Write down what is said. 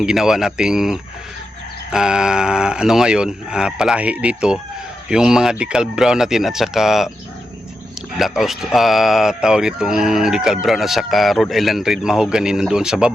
Ginawa nating ano ngayon, palahi dito, yung mga Dekalb Brown natin at saka Black House, tawag ditong Dekalb Brown at saka Rhode Island Red Mahogany nandoon sa baba.